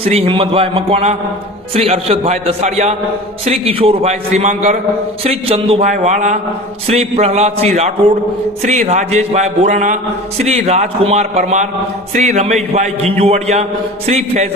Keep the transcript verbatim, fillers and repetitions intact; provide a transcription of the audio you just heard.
શ્રી હિંમતભાઈ મકવાણા, શ્રી અરશદભાઈ દસાડિયા, શ્રી કિશોરભાઈ શ્રીમાંકર, શ્રી ચંદુભાઈ વાળા, શ્રી પ્રહલાદસિંહ રાઠોડ, શ્રી રાજેશભાઈ બોરાણા, શ્રી રાજકુમાર પરમાર, શ્રી રમેશભાઈ ઝીંઝુવાડિયા, શ્રી ફૈઝ.